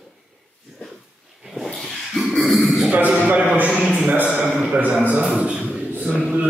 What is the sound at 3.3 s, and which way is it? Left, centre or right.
Mantra, right.